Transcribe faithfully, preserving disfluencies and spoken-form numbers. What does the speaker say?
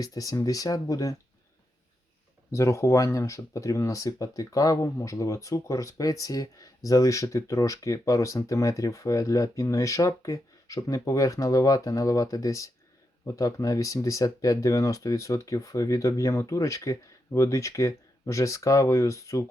триста сімдесят буде. З урахуванням, що потрібно насипати каву, можливо, цукор, спеції, залишити трошки пару сантиметрів для пінної шапки, щоб не поверх наливати, наливати десь отак на вісімдесят п'ять-дев'яносто відсотків від об'єму турочки, водички вже з кавою, з цукром.